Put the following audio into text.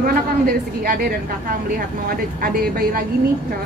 Gimana Kang dari segi Ade dan kakak melihat mau ada Ade bayi lagi nih?